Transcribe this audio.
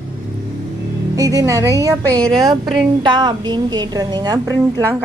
இது நிறைய பேர் பிரிண்டா அப்படின்னு கேட்டிருந்தீங்க. பிரிண்ட்லாம்.